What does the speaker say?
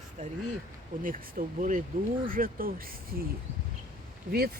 Старі, у них стовбури дуже товсті. Від